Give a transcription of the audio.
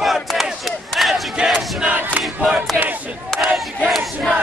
Deportation! Education, not deportation! Education, not